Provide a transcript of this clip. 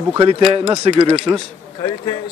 Bu kalite nasıl görüyorsunuz? Kalite.